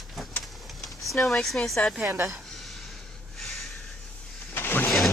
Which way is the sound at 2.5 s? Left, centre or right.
Centre.